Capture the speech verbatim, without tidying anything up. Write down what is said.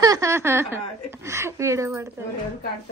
Video ಮಾಡ್ತಾರೆ.